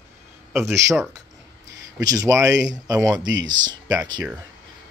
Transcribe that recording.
of the shark, which is why I want these back here.